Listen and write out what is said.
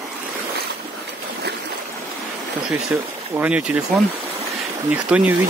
Потому что если уроню телефон, никто не увидит.